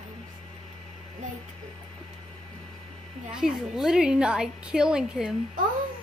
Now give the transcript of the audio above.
Like, yeah, she's literally not killing him. Oh.